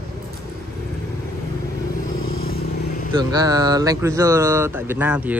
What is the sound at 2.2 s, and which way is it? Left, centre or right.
Vehicle, left.